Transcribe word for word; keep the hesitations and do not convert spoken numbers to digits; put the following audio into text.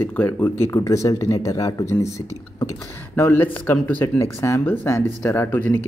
It could, it could result in a teratogenicity. Okay, now let's come to certain examples and its teratogenic.